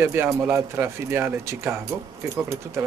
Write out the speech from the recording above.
Abbiamo l'altra filiale Chicago che copre tutta la